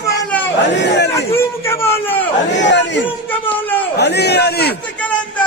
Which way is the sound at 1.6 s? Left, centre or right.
Centre.